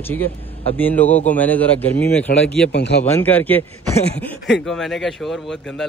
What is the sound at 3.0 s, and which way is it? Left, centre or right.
Speech, centre.